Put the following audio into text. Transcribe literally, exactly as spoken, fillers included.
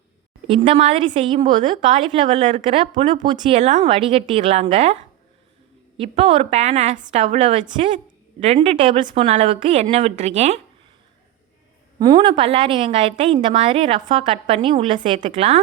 இந்த மாதிரி செய்யும்போது காலிஃப்ளவரில் இருக்கிற புழு பூச்சியெல்லாம் வடிகட்டிடலாங்க. இப்போ ஒரு பேனை ஸ்டவ்வில் வச்சு ரெண்டு டேபிள் ஸ்பூன் அளவுக்கு எண்ணெய் விட்டுருக்கேன். மூணு பல்லாரி வெங்காயத்தை இந்த மாதிரி ரஃப்பாக கட் பண்ணி உள்ளே சேர்த்துக்கலாம்.